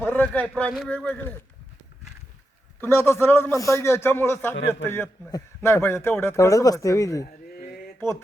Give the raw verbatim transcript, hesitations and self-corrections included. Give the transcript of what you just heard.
फरक आहे, प्राणी वेगवेगळे आहेत. तुम्ही आता सरळच म्हणताय की याच्यामुळे साप येत येत नाही. नाही भैया, तेवढ्यात कसं बसेल? तेवढंच बसते होय ती. पोत.